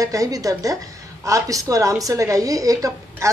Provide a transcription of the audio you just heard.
कहीं भी दर्द है, आप इसको आराम से लगाइए। एक कप।